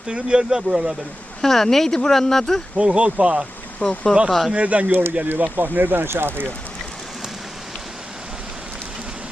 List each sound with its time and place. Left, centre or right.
0.1 s speech: right
1.4 s speech: centre
2.7 s speech: right
3.8 s speech: centre
4.3 s speech: centre
4.5 s speech: right
5.4 s speech: right